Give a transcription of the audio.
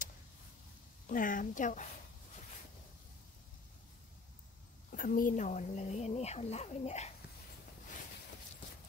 งามเจ้า บ่มีหนอนเลย อันนี้เฮาละไว้เนี่ย